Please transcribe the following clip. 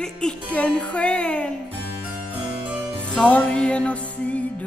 Icke en själ. Sorgen åsido.